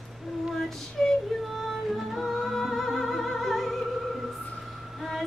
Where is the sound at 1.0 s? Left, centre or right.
Centre.